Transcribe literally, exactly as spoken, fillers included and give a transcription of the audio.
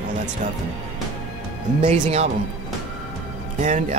All that stuff. And amazing album. And